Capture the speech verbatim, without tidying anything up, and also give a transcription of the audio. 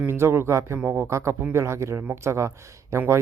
민족을 그 앞에 모으고 각각 분별하기를 목자가 양과.